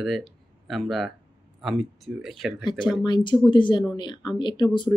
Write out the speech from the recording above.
আমরা আমৃত্যু একসাথে থাকতে পারি। আচ্ছা, মাইনষে কইতেছে জানো নি, আমি একটা বছর।